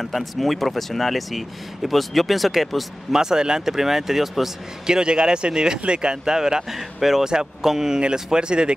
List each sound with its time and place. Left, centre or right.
0.0 s speech: centre
3.2 s speech: centre
4.8 s speech: centre
7.0 s speech: centre; by 8.7 s right